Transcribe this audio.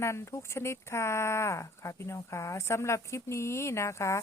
นันทุกชนิดค่ะค่ะพี่น้องคะสำหรับคลิปนี้นะคะ